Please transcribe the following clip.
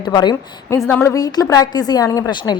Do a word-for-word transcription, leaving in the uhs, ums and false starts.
പറയും. മീൻസ് നമ്മൾ വീട്ടിൽ പ്രാക്ടീസ് ചെയ്യുകയാണെങ്കിൽ പ്രശ്നമില്ല.